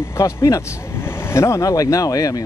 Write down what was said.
Cost peanuts. You know, not like now, eh? I mean,